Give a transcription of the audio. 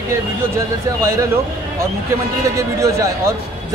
ये वीडियो जल्द से वायरल हो और मुख्यमंत्री तक ये वीडियो जाए और।